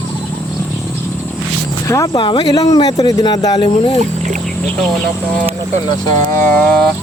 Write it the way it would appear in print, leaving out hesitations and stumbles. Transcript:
Haba, may ilang metro yung dinadali mo na yan? Ito, wala pa ano to, nasa.